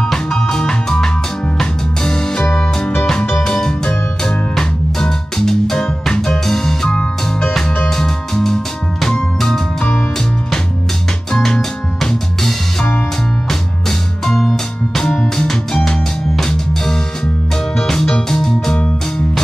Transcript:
(no speech)